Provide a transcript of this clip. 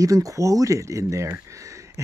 Even quoted in there.